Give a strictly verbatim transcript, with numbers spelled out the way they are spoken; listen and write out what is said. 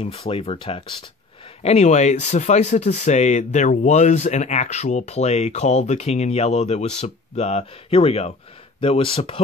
Flavor text. Anyway, suffice it to say, there was an actual play called The King in Yellow that was, uh, here we go, that was supposed